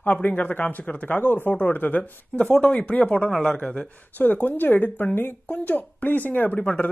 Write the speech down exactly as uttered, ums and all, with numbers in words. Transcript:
அப்படிங்கிறத காமிச்சிக்கிறதுக்காக ஒரு ஃபோட்டோ எடுத்தது. இந்த ஃபோட்டோவை இப்படியே போட்டால் நல்லா இருக்காது. ஸோ இதை கொஞ்சம் எடிட் பண்ணி கொஞ்சம் ப்ளீஸிங்காக எப்படி பண்ணுறது.